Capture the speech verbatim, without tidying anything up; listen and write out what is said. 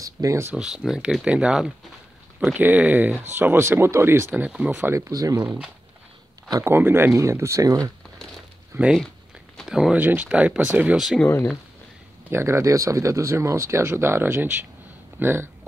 Bênçãos, né, que Ele tem dado, porque só você motorista, né? Como eu falei para os irmãos. A Kombi não é minha, é do Senhor. Amém? Então a gente está aí para servir ao Senhor, né? E agradeço a vida dos irmãos que ajudaram a gente, né?